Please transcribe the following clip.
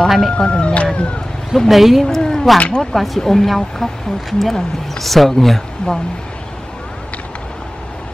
Hai mẹ con ở nhà thì lúc đấy hoảng hốt quá, chỉ ôm nhau khóc thôi, không biết làm gì. Sợ nhỉ? Vâng.